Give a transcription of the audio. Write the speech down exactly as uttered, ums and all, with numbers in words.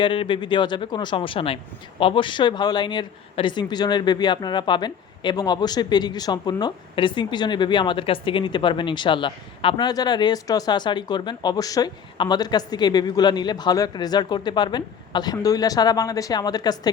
পেয়ারের বেবি দেওয়া যাবে, কোনো সমস্যা নাই। অবশ্যই ভালো লাইনের রেসিং পিজনের বেবি আপনারা পাবেন এবং অবশ্যই পেডিগ্রি সম্পূর্ণ রেসিং পিজনের বেবি আমাদের কাছ থেকে নিতে পারবেন ইনশাআল্লাহ। আপনারা যারা রেস টস আসাড়ি করবেন, অবশ্যই আমাদের কাছ থেকে এই বেবিগুলো নিলে ভালো একটা রেজাল্ট করতে পারবেন। আলহামদুলিল্লাহ, সারা বাংলাদেশে আমাদের কাছ থেকে।